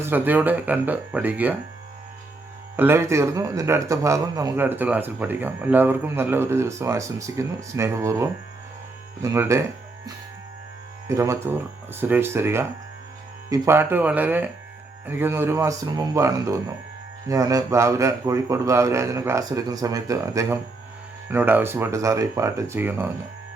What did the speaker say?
ശ്രദ്ധയോടെ കണ്ട് പഠിക്കുക. പല്ലവി തീർന്നു. ഇതിന്റെ അടുത്ത ഭാഗം നമുക്ക് അടുത്ത ക്ലാസ്സിൽ പഠിക്കാം. എല്ലാവർക്കും നല്ല ഒരു ദിവസം ആശംസിക്കുന്നു. സ്നേഹപൂർവ്വം നിങ്ങളുടെ ഇരമത്തൂർ സുരേഷ് തരിക. ഈ പാട്ട് വളരെ, എനിക്കൊന്ന് ഒരു മാസത്തിന് മുമ്പാണെന്ന് തോന്നുന്നു, ഞാൻ കോഴിക്കോട് ബാബുരാജന് ക്ലാസ് എടുക്കുന്ന സമയത്ത് അദ്ദേഹം എന്നോട് ആവശ്യപ്പെട്ട് സാർ ഈ പാട്ട് ചെയ്യണമെന്ന്.